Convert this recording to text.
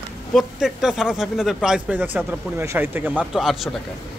প্রত্যেকটা সানা সাফিনাজের প্রাইস পেয়ে যাচ্ছে আপনারা পূর্ণিমার শাড়ি থেকে মাত্র 800 টাকায়।